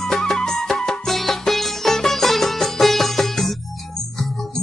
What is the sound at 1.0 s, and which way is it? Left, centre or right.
Music, centre.